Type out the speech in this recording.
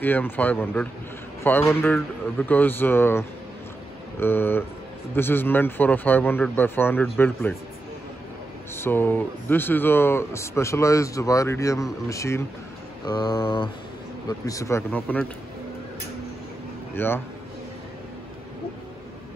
AM500. 500 because this is meant for a 500 by 500 build plate. So this is a specialized wire EDM machine. Let me see if I can open it. Yeah.